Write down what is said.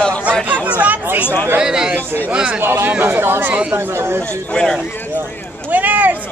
Paparazzi. Ready? 1, 2, 3. Winner. Winners.